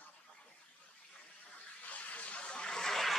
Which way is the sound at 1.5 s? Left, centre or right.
Left.